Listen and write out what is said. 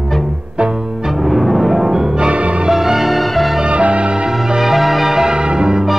(no speech)